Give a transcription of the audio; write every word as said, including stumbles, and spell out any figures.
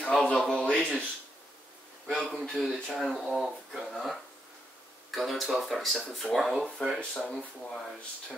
Of all ages. Welcome to the channel of Gunner. Gunner twelve thirty-seven four. twelve thirty-seven four is.